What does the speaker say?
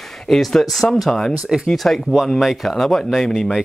is that sometimes if you take one maker, and I won't name any